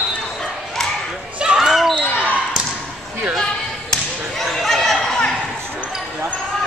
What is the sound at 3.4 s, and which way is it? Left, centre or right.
Basketball bounce, centre.